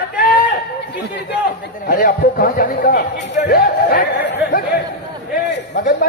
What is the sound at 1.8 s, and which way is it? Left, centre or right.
Speech, left.